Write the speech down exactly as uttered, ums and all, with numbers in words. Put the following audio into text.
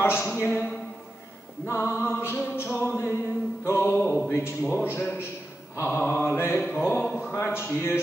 Mnie. Narzeczonym to być możesz, ale kochać jeszcze.